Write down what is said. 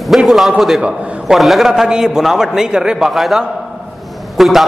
बिल्कुल आंखों देखा, और लग रहा था कि ये बनावट नहीं कर रहे, बाकायदा कोई।